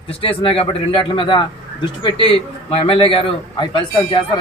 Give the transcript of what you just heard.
దృష్టి వేస్తున్నాయి కాబట్టి రెండాట్ల మీద దృష్టి పెట్టి మా ఎమ్మెల్యే గారు అవి పరిష్కారం చేస్తారు.